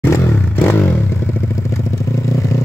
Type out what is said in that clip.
(no speech)